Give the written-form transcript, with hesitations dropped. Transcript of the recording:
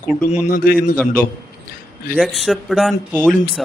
കുടുങ്ങുന്നത് എന്ന് കണ്ടോ? രക്ഷപ്പെടാൻ പോലും.